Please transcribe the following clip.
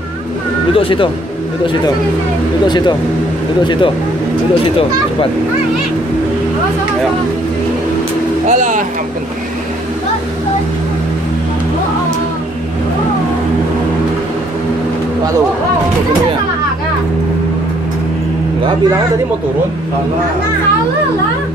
Duduk situ, duduk situ, duduk situ, duduk situ, duduk situ, cepat. Ayo. Alah, ampun. Waduh, tutup pintunya. Enggak, bilangnya tadi mau turun. Salah. Salah lah.